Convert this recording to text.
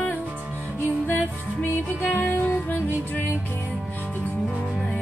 You left me beguiled when we drank in the cool night.